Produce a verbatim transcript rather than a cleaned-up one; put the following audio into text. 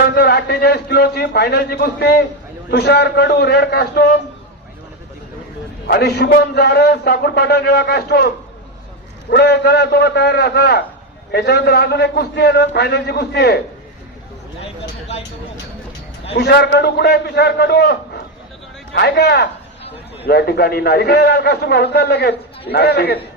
नंतर अठ्ठेचाळीस किलोची फायनलची कुस्ती, तुषार कडू रेड कास्टोम आणि शुभम जारस साकूरपाटा निळा कास्टोम. पुढे चला, दोघं तयार राहा, चला. याच्यानंतर अजून एक कुस्ती आहे, फायनलची कुस्ती आहे. तुषार कडू कुठे आहे? तुषार कडू आहे का? या ठिकाणी नाशिक इकडे लाल कास्टूम घालून चाल लगेच, इकडे नाशिक. लगेच.